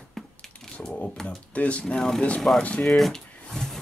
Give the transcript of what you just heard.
So we'll open up this now, this box here.